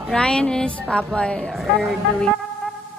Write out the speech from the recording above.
Ryan and his papa are doing.